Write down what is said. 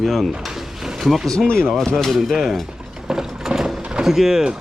그만큼 성능이 나와줘야 되는데 그게.